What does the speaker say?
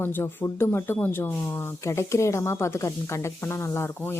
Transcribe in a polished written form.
கொஞ்சம் ஃபுட்டு மட்டும் கொஞ்சம் கிடைக்கிற இடமா பார்த்து கண்டக்ட் பண்ணால் நல்லாயிருக்கும்.